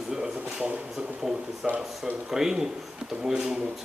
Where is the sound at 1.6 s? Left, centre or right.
Centre.